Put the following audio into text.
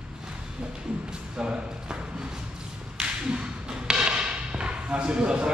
Salah. Masih bisa.